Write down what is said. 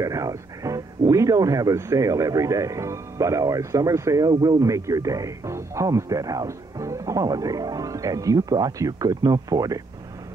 House. We don't have a sale every day, but our summer sale will make your day. Homestead House. Quality. And you thought you couldn't afford it.